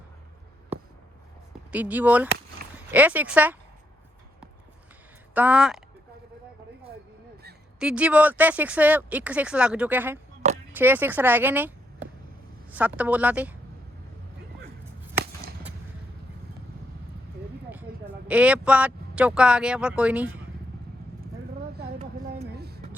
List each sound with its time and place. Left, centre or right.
1.7 s speech: centre
5.3 s speech: centre
7.8 s a woman's voice: centre
17.7 s speech: centre
21.8 s a sound: right